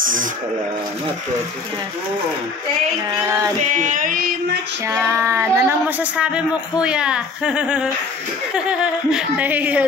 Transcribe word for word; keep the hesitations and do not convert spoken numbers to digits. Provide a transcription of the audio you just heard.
Salamat. Yan. Thank you very much. Yan. Anong masasabi mo, kuya? Nahihiya.